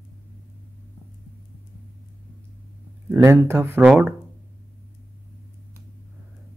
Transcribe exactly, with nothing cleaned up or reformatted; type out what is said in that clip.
Length of rod.